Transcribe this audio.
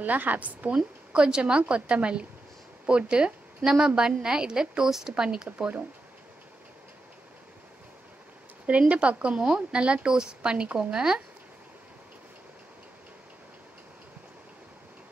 Half spoon, கொஞ்சமாக கொத்தமல்லி போட்டு நம்ம பன்னை இதில் டோஸ்ட் பண்ணிக்க போகிறோம். ரெண்டு பக்கமும் நல்லா டோஸ்ட் பண்ணிக்கோங்க.